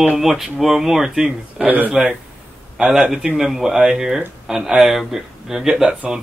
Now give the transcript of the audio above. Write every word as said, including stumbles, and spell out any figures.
Much more more things. I just like I like the thing them what I hear, and I gonna get that sound.